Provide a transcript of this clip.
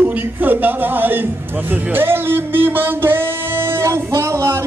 Candarai. Ele me mandou falar.